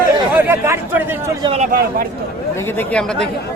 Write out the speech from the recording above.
দেখি দেখি আমরা দেখি।